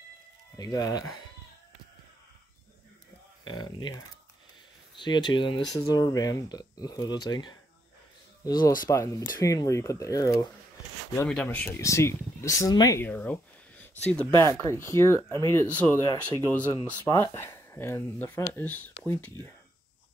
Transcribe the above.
Like that. And yeah. So you got two of them. This is the rubber band, the little thing. There's a little spot in the between where you put the arrow. Yeah, let me demonstrate. You see, this is my arrow. See the back right here? I made it so it actually goes in the spot, and the front is pointy.